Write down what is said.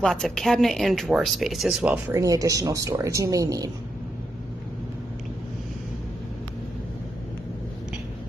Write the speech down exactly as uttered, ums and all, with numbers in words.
Lots of cabinet and drawer space as well for any additional storage you may need.